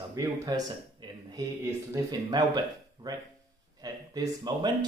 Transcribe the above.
A real person, and he is living in Melbourne right at this moment.